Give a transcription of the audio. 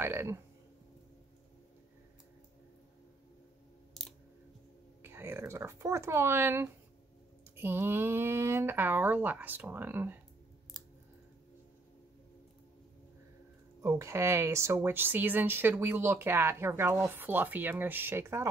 Okay, there's our fourth one and our last one. Okay, so which season should we look at? Here, I've got a little fluffy. I'm going to shake that